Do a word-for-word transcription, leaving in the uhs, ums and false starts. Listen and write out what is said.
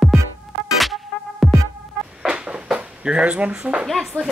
Your hair is wonderful? Yes, look.